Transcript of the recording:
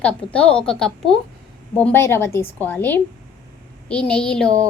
కప్పుతో ఒక కప్పు బొంబాయి రవ్వ తీసుకోవాలి. ఈ నెయ్యిలో.